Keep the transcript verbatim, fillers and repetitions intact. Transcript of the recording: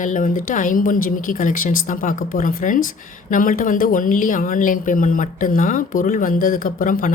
சேனலில் வந்துட்டு ஐம்பொன் ஜிமிக்கி கலெக்ஷன்ஸ் தான் பார்க்க போகிறோம் ஃப்ரெண்ட்ஸ். நம்மள்ட்ட வந்து only online payment மட்டும்தான். பொருள் வந்ததுக்கப்புறம் பணம்.